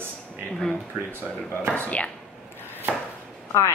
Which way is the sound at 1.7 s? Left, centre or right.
Left.